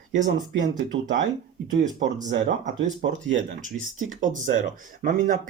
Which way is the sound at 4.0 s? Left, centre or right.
Right.